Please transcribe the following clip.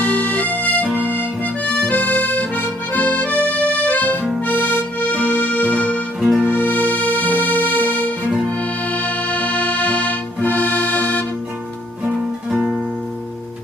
(no speech)